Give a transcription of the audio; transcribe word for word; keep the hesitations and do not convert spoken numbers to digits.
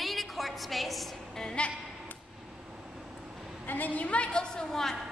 Need a court space and a net. And then you might also want